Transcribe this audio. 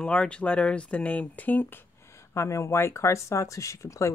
Large letters, the name Tink in white cardstock so she can play.